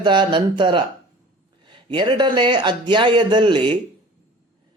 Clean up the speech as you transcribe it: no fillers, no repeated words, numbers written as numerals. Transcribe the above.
ನಂತರ ಎರಡನೇ ಅಧ್ಯಾಯದಲ್ಲಿ.